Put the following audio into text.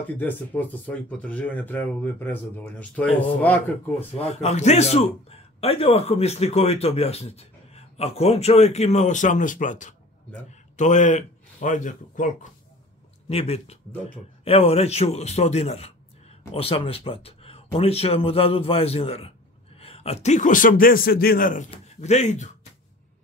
10% svojih potraživanja, trebalo da bude prezadovoljan, što je svakako, svakako. A gde su, ajde ovako mi slikovito objasnite. Ako on čovjek ima 18 plata, da. To je, ajde, koliko? Nije bitno. Da, to. Evo, reću 100 dinara, 18 plata. Oni će da mu dadu 20 dinara. A tih 80 dinara, gde idu?